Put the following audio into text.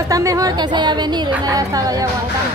Está mejor que se haya venido y no haya estado allá aguantando.